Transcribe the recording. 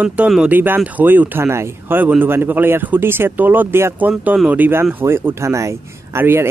কোনটো নদী বান্ধ হৈ উঠা নাই? হয় বন্ধু বান্ধৱীসকলে, ইয়াত সুধিছে তলত দিয়া কোনটো নদী বান্ধ হৈ উঠা নাই। আৰু ইয়াৰ